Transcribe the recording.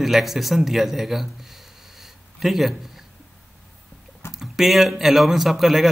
Relaxation दिया जाएगा, ठीक है। पे अलाउंस आपका लगेगा।